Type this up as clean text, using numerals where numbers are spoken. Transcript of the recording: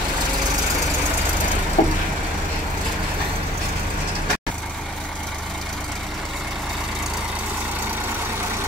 (no speech)